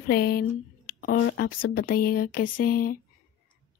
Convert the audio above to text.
Friend, और आप सब बताइएगा कैसे हैं।